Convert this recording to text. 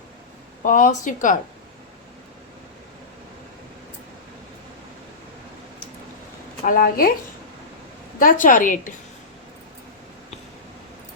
Positive card. అలాగే the chariot.